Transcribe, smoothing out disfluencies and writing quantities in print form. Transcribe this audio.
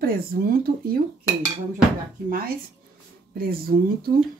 Presunto e o queijo. Vamos jogar aqui mais presunto.